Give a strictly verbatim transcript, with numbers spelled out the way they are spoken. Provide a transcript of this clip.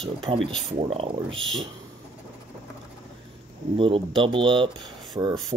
So probably just four dollars. Little double up for four.